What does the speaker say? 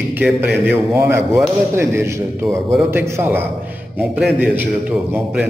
Quer prender o homem, agora vai prender, diretor. Agora eu tenho que falar. Vão prender, diretor, vão prender.